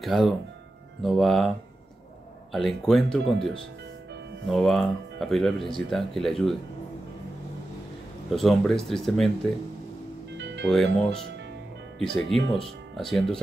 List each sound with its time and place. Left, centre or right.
0.0 s speech: centre
2.5 s speech: centre
8.3 s speech: centre
10.3 s music: right
10.7 s speech: centre